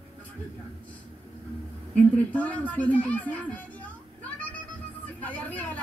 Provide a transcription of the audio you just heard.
Entre todos pueden pensar. La de arriba, la